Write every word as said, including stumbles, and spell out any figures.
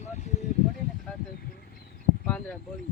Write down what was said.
માથે પડે ને ખાતર તો પાંદડા બળી.